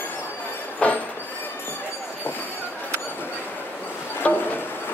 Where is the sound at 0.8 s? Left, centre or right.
Left.